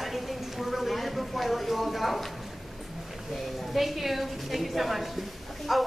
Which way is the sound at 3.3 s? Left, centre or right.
Centre.